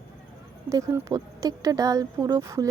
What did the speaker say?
দেখুন প্রত্যেকটা ডাল পুরো ফুলে।